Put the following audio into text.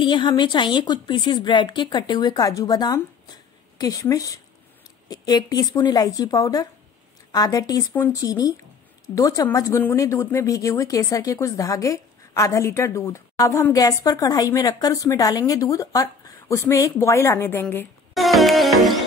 लिए हमें चाहिए कुछ पीसेस ब्रेड के कटे हुए काजू बादाम, किशमिश, 1 टीस्पून इलायची पाउडर, आधा टीस्पून चीनी, 2 चम्मच गुनगुने दूध में भीगे हुए केसर के कुछ धागे, आधा लीटर दूध। अब हम गैस पर कढ़ाई में रखकर उसमें डालेंगे दूध और उसमें एक बॉईल आने देंगे।